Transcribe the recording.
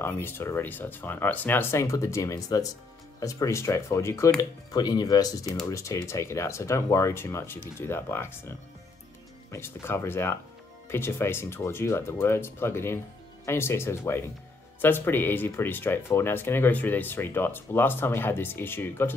I'm used to it already, so it's fine. All right, so now it's saying put the DIMM in, so that's pretty straightforward. You could put in your Versus DIMM, it will just tell you to take it out. So don't worry too much if you do that by accident. Make sure the cover is out, picture facing towards you, like the words, plug it in, and you see it says waiting. So that's pretty easy, pretty straightforward. Now it's gonna go through these three dots. Well, last time we had this issue, got to